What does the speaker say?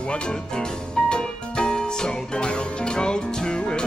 What to do. So why don't you go to it?